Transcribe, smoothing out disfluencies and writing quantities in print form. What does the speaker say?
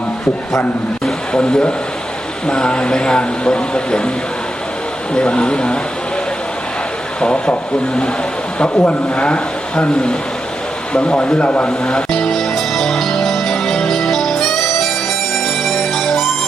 ผูกพัน คนเยอะ มาในงานบนเกษียณ ในวันนี้นะ ขอขอบคุณ พระอ้วนนะฮะท่าน บังออนวิลาวันนะฮะ